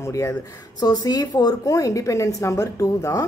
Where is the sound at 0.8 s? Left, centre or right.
Left.